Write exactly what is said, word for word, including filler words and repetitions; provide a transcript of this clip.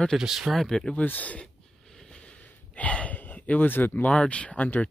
Hard to describe it. It was... It was a large under.